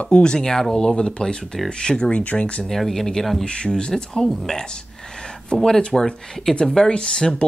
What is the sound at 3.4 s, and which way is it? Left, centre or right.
Speech, left.